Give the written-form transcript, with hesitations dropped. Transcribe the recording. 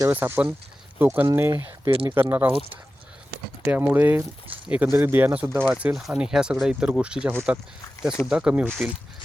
वेळेस आपण टोकनने पेरणी करणार आहोत. त्यामुळे एकंदरीत बियाणंसुद्धा वाचेल आणि ह्या सगळ्या इतर गोष्टी ज्या होतात त्यासुद्धा कमी होतील.